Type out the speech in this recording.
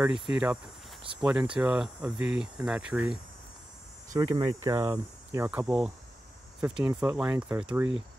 30 feet up, split into a V in that tree. So we can make a couple 15-foot length or 3.